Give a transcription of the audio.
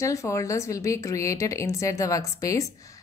Folders will be created inside the workspace.